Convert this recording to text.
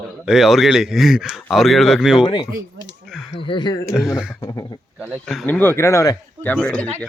ಏ, ಅವ್ರಿಗೆ ಹೇಳಿ, ಅವ್ರಿಗೆ ಹೇಳ್ಬೇಕು ನೀವು. ನಿಮ್ಗೂ ಕಿರಣ್ ಅವರೇ ಕ್ಯಾಮ್ರಾ ಹಿಡಿದಿದ್ದಕ್ಕೆ.